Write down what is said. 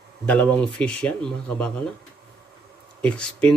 Dalawang fish yan, mga kabakal na. Expensive.